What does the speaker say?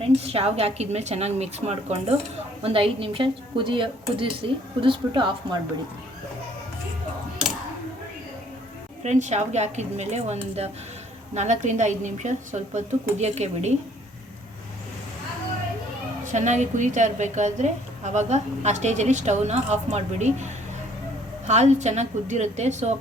Friends, ಶಾವಿಗೆ ಹಾಕಿದ್ಮೇಲೆ ಚೆನ್ನಾಗಿ ಮಿಕ್ಸ್ ಮಾಡಿಕೊಂಡು ಒಂದು 5 ನಿಮಿಷ ಕುದಿಸ್ಬಿಟ್ಟು ಆಫ್ ಮಾಡಿಬಿಡಿ. ಫ್ರೆಂಡ್ಸ್, ಶಾವಿಗೆ ಹಾಕಿದ್ಮೇಲೆ ಒಂದು 4ರಿಂದ 5 ನಿಮಿಷ ಸ್ವಲ್ಪ ಹೊತ್ತು ಕುದಿಯೋಕ್ಕೆ ಬಿಡಿ. ಚೆನ್ನಾಗಿ ಕುದೀತಾ ಇರಬೇಕಾದ್ರೆ ಆವಾಗ ಆ ಸ್ಟೇಜಲ್ಲಿ ಸ್ಟವ್ನ ಆಫ್ ಮಾಡಿಬಿಡಿ. ಹಾಲು ಚೆನ್ನಾಗಿ ಕುದ್ದಿರುತ್ತೆ. ಸೊ.